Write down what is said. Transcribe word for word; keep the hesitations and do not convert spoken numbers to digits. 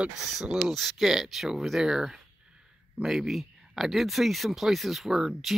Looks a little sketch over there, maybe. I did see some places where